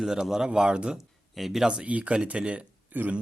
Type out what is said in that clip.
Liralara vardı. Biraz iyi kaliteli ürünler.